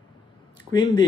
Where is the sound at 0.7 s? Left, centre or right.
Centre.